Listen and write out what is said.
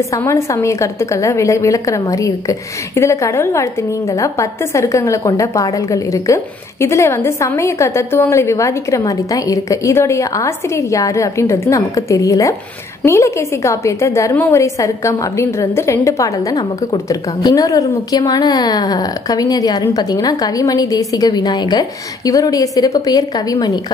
சமண சமய கருத்துக்களை விளக்குற மாதிரி இருக்கு. இதுல கடவுள் வாழ்த்து நீங்களா 10 சருக்கங்களை கொண்ட பாடல்கள் இருக்கு. இதுல வந்து சமய தத்துவங்களை விவாதிக்கிற மாதிரி தான் இருக்கு. இதோடைய ஆசிரியர் யாரு அப்படின்றது நமக்கு தெரியல. நீலகேசி காப்பியத்தை தர்ம உரை சருக்கம் அப்படின்றது 2 பாடல் தான் நமக்கு கொடுத்திருக்காங்க. இன்னொரு ஒரு முக்கியமான கவிஞர் யாருன்னு பாத்தீங்கன்னா கவிமணி தேசிக விநாயகர். இவருடைய சிறப்பு பெயர் கவிமணி.